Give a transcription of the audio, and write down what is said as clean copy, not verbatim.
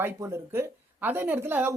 வாய்ப்புகள் இருக்கு. அதே நேரத்தில்